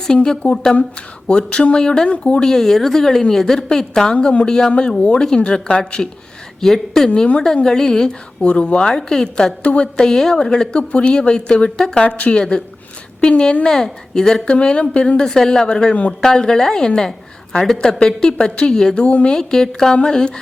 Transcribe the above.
சிங்கக்கூட்டம் ஒற்றுமையுடன் கூடிய எருதுகளின் எதிர்ப்பை தாங்க முடியாமல் ஓடுகின்ற காட்சி. 8 நிமிடங்களில் ஒரு வாழ்க்கை தத்துவத்தையே அவர்களுக்கு புரிய வைத்துவிட்ட காட்சி அது. பின் என்ன, இதற்கு மேலும் பிரிந்து செல்ல அவர்கள் முட்டாள்களா என்ன? அடுத்த பெட்டி பற்றி எதுவுமே கேட்காமல்.